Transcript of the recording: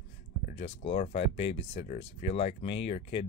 They're just glorified babysitters. If you're like me, your kid